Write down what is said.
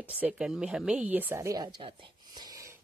Second में हमें ये सारे आ जाते हैं।